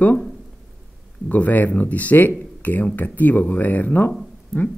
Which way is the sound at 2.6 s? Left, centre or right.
Left.